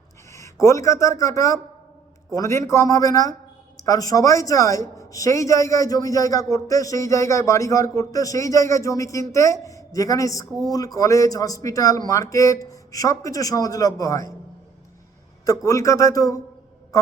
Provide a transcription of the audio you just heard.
কলকাতার কাট কোনোদিন কম হবে না, কারণ সবাই চায় সেই জায়গায় জমি জায়গা করতে, সেই জায়গায় বাড়িঘর করতে, সেই জায়গায় জমি কিনতে, যেখানে school, college, hospital, market সব কিছু সহজলভ্য হয়। তো কলকাতায় তো।